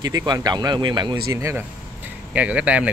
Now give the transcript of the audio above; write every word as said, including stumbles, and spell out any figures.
Chi tiết quan trọng đó là nguyên bản nguyên zin hết rồi. Ngay cả cái tem này.